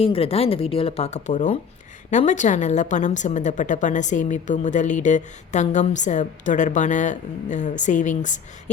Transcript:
தான் இந்த வீடியோவில் பார்க்க போகிறோம். நம்ம சேனலில் பணம் சம்மந்தப்பட்ட பண சேமிப்பு, முதலீடு, தங்கம் தொடர்பான சேவிங்ஸ்.